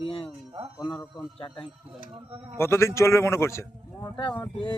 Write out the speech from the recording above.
দিয়ে কোনো রকম চাটাই। কতদিন চলবে মনে করছেন? মোটামুটি।